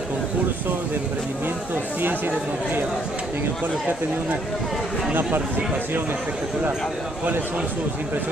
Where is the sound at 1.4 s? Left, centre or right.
Right.